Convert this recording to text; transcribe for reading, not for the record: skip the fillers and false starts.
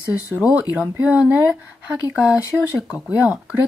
있을수록 이런 표현을 하기가 쉬우실 거고요.